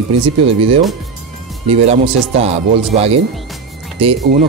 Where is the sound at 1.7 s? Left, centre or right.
Centre.